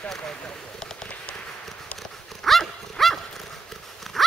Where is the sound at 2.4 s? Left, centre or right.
Centre.